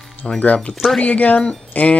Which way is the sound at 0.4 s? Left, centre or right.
Left.